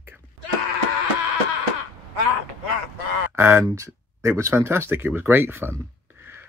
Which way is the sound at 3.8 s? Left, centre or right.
Right.